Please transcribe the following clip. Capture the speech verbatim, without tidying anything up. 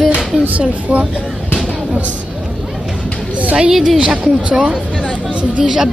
Une seule fois. Alors, soyez déjà contents, c'est déjà.